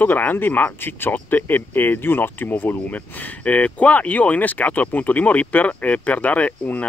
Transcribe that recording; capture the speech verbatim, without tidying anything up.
Grandi ma cicciotte e, e di un ottimo volume. Eh, qua io ho innescato appunto Limo Ripper eh, per dare una